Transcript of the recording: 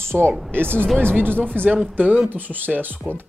Solo. Esses dois vídeos não fizeram tanto sucesso quanto